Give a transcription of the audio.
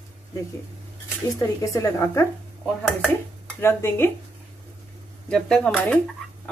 देखिए इस तरीके से लगाकर और हम इसे रख देंगे जब तक हमारे।